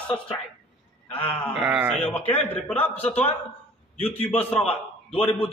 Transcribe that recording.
Subscribe. Saya wakil daripada Persatuan YouTuber Sarawak 2000.